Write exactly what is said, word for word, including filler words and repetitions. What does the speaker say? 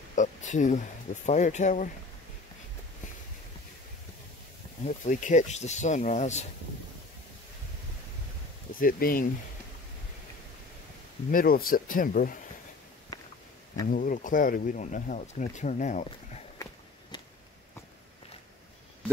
Up to the fire tower. Hopefully catch the sunrise. With it being middle of September and a little cloudy, we don't know how it's gonna turn out.